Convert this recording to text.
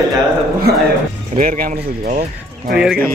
Rare camera से दिखाओ। Rear camera.